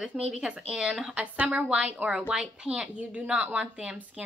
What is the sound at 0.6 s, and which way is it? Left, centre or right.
Speech, centre.